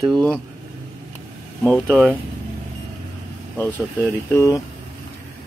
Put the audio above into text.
2 motor, also 32.